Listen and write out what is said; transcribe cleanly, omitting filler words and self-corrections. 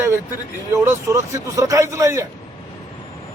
व्यतिरिक्त एवढं सुरक्षित दुसरं काहीच नाही आहे.